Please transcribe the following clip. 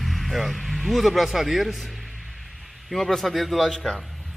É, ó, duas abraçadeiras e uma abraçadeira do lado de cá.